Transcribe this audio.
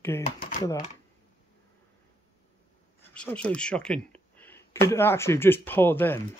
Again, look at that. It's absolutely shocking. Could actually just pour them.